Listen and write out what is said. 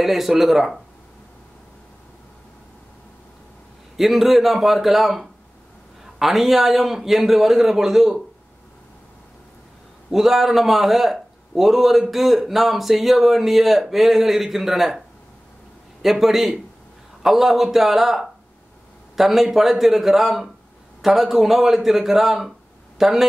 சொல்லுகிறான். இன்று நாம் பார்க்கலாம், அநியாயம் என்று வருகிற பொழுது உதாரணமாக ஒருவருக்கு நாம் செய்ய வேண்டிய வேலைகள் இருக்கின்றன. எப்படி அல்லாஹு தஆலா தன்னை படைத்திருக்கிறான், தனக்கு உணவளித்திருக்கிறான், தன்னை